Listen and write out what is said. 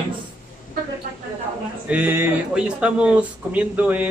Hoy estamos comiendo en